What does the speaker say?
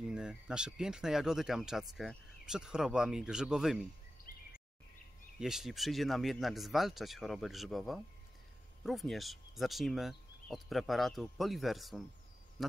Nasze piękne jagody kamczackie przed chorobami grzybowymi. Jeśli przyjdzie nam jednak zwalczać chorobę grzybową, również zacznijmy od preparatu Polyversum.